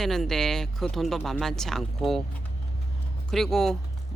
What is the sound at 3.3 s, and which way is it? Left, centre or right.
Speech, centre.